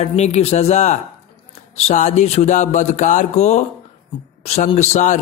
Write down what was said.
काटने की सज़ा शादीशुदा बदकार को संगसार।